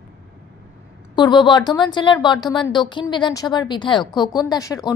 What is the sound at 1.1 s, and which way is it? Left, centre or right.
Speech, centre.